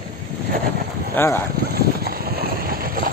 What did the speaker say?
All right.